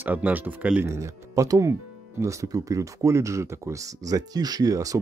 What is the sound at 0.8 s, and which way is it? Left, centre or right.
Speech, right.